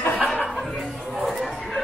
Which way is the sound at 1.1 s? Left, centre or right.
Centre.